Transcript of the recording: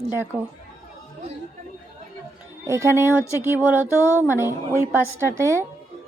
দেখো এখানে হচ্ছে কি বলতো, মানে ওই পাশটাতে।